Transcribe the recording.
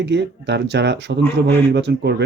গিয়ে তার যারা স্বতন্ত্রভাবে নির্বাচন করবেন।